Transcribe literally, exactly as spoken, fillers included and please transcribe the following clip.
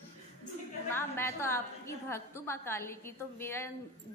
माँ, मैं तो आपकी भक्त हूँ माँ काली की, तो मेरा।